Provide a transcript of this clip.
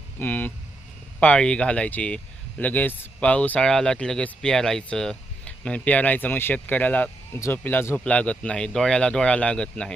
पाळी घालायची. लगेच पावसाळा आला की लगेच पेरायचं. मग पेरायचं, मग शेतकऱ्याला झोपेला झोप लागत नाही, डोळ्याला डोळा लागत नाही.